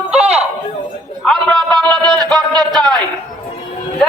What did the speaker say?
আমরা বাংলাদেশ গড়তে চাই।